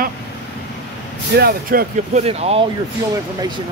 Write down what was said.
Get out of the truck, you'll put in all your fuel information.